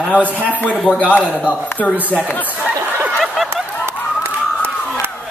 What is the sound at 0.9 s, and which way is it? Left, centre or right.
Speech, left.